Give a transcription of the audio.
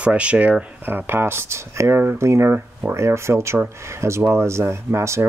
Fresh air past air cleaner or air filter, as well as a mass air.